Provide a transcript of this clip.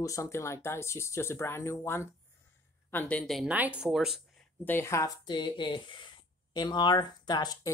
Something like that. It's just a brand new one. And then the Nightforce, they have the MR-A.